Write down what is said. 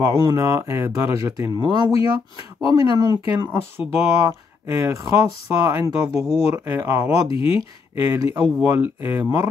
40 درجة مئوية. ومن الممكن الصداع خاصة عند ظهور أعراضه لأول مرة.